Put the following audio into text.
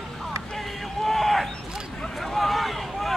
Get in work!